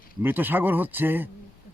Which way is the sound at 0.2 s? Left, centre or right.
Right.